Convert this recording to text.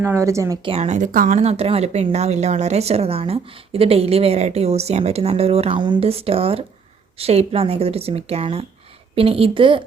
ഒരു ജിമിക്കയാണ്. ഇത് കാണുന്ന അത്രയും വലിപ്പം ഉണ്ടാവില്ല, വളരെ ചെറുതാണ്. ഇത് ഡെയിലി വെയർ ആയിട്ട് യൂസ് ചെയ്യാൻ പറ്റും. നല്ലൊരു റൗണ്ട് സ്റ്റാർ ഷേപ്പിൽ വന്നേക്കുന്നൊരു ജിമിക്കയാണ്. പിന്നെ ഇത്